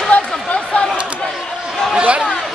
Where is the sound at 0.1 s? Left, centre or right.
Left.